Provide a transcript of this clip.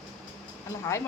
ಅಲ್ಲ, ಹಾಯ್.